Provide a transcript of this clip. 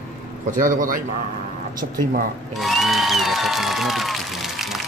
こちらでございます。ちょっと今、ジュージューがちょっとなくなってきてしまいます。